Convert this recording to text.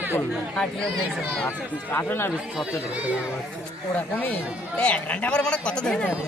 18 হয়েছে। 18 না, 17। ওরকমই এক রানটা আবার মানে কত ধরতে হবে?